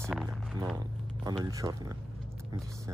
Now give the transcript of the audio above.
Синее, но оно не черное. Здесь.